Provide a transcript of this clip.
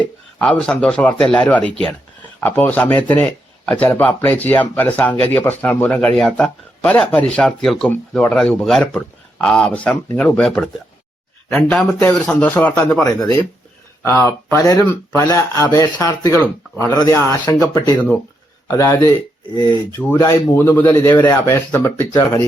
ആ ഒരു സന്തോഷ വാർത്ത എല്ലാവരും അറിയിക്കുകയാണ്. അപ്പോൾ സമയത്തിന് ചിലപ്പോൾ അപ്ലൈ ചെയ്യാൻ പല സാങ്കേതിക പ്രശ്നങ്ങൾ മൂലം കഴിയാത്ത പല പരീക്ഷാർത്ഥികൾക്കും ഇത് വളരെയധികം ഉപകാരപ്പെടും. ആ അവസരം നിങ്ങൾ ഉപയോഗപ്പെടുത്തുക. രണ്ടാമത്തെ ഒരു സന്തോഷ വാർത്ത എന്ന് പറയുന്നത്, പലരും പല അപേക്ഷാർത്ഥികളും വളരെയധികം ആശങ്കപ്പെട്ടിരുന്നു. അതായത് ജൂലൈ 3 മുതൽ ഇതേവരെ അപേക്ഷ സമർപ്പിച്ച.